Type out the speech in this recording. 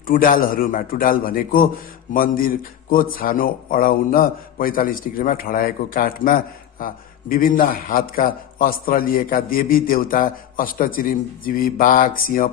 टुडालहरूमा, टुडाल भनेको मन्दिरको छानो अडाउन 45 डिग्रीमा ठडाएको काठमा विभिन्न हातका अस्त्र लिएका देवी देवता, अष्टचिरञ्जीवी, बाघ, सिंह।